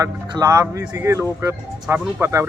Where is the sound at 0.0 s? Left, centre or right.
Centre.